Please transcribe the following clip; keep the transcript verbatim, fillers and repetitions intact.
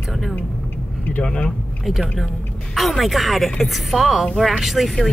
Don't know. You don't know? I don't know. Oh my god, it's fall. We're actually feeling